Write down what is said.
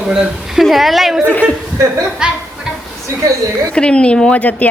લાઈ હું શીખાઈ જાય. ક્રીમની મોજ અત્યારે.